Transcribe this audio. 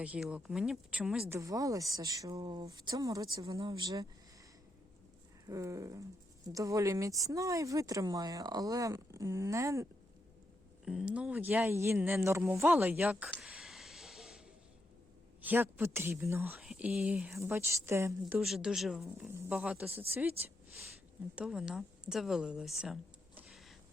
Гілок. Мені чомусь здавалося, що в цьому році вона вже доволі міцна і витримає, але не, ну, я її не нормувала як потрібно. І бачите, дуже-дуже багато суцвіть, то вона завалилася.